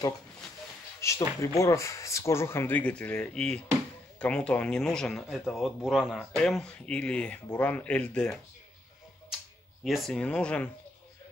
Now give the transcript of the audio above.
Щиток приборов с кожухом двигателя, и кому-то он не нужен, это от Бурана М или Буран ЛД. Если не нужен,